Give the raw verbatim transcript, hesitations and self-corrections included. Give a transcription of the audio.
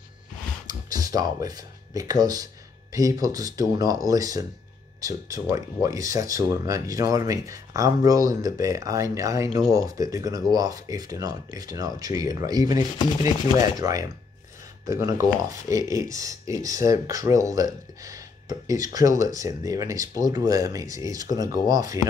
to start with, because people just do not listen to, to what, what you said to them, man. You know what I mean? I'm rolling the bit. I, I know that they're gonna go off if they're not if they're not treated right. Even if even if you air dry them, they're gonna go off. It, it's it's a krill that it's krill that's in there, and it's bloodworm. It's it's gonna go off. You know.